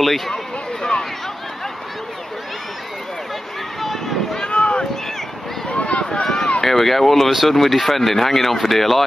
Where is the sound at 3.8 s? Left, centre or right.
Centre.